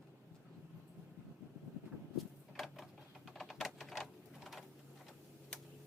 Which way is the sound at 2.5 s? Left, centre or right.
Centre.